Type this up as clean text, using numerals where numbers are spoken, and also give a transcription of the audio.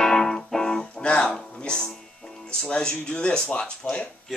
Now, let me. So as you do this, watch, play it.